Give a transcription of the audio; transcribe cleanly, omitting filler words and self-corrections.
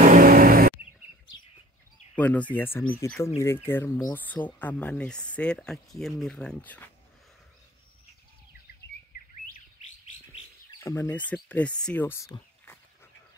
Buenos días, amiguitos. Miren qué hermoso amanecer aquí en mi rancho. Amanece precioso.